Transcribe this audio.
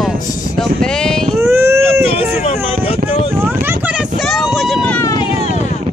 Também. Gostoso, mamãe, gostoso. Dá coração, Rudy Maia!